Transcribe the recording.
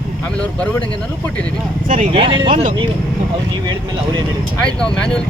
ಆಮೇಲೆ ಅವ್ರ ಬರವಣಿಗೆನಲ್ಲೂ ಕೊಟ್ಟಿದ್ದೀವಿ. ಸರ್, ಈಗ ಒಂದು ನೀವು ಹೇಳಿದ್ಮೇಲೆ ಅವ್ರು ಏನು ಹೇಳಿದ್ರು? ಆಯ್ತು, ನಾವು ಮ್ಯಾನ್ಯುವಲ್.